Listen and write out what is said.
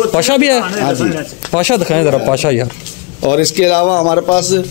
पाशा भी है? हाँ जी। पाशा दिखाएं ज़रा, पाशा यार। और इसके अलावा हमारे पास।